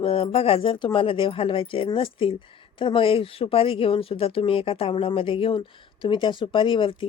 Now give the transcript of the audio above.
बघा, जर तुम्हाला देव हलवायचे नसतील तर मग एक सुपारी घेऊन सुद्धा तुम्ही एका तामणामध्ये घेऊन तुम्ही त्या सुपारीवरती.